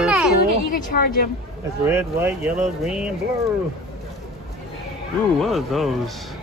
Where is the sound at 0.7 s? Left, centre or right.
Left.